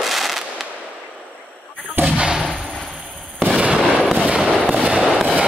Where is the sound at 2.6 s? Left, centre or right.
Centre.